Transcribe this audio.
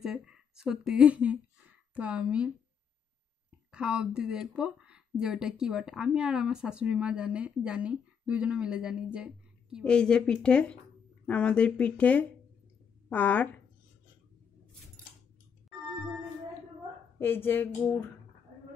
সত্যি। তো আমি খাওয়া অবধি দেখবো যে ওটা কী বটে। আমি আর আমার শাশুড়ি মা জানি, দুজনে মিলে জানি যে এই যে পিঠে, আমাদের পিঠে, আর এই যে গুড়।